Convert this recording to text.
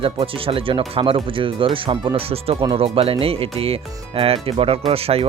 2025 সালের জন্য খামার উপযোগী গরু, সম্পূর্ণ সুস্থ, কোনো রোগবালাই নেই। এটি একটি বর্ডার ক্রস।